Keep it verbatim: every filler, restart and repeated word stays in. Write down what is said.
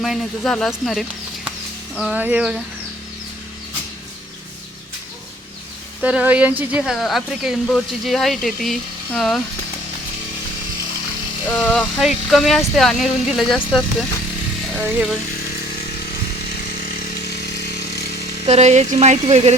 महिन्याचं झालं असणार आहे. अं, हे बघा, तर यांची जी आफ्रिकन बोरची जी हाईट आहे ती हाईट कमी असते आणि रुंदीला जास्त असते. अं, हे बघा, तर याची माहिती वगैरे.